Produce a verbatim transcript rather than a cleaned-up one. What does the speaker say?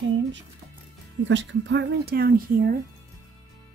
Change. You've got a compartment down here.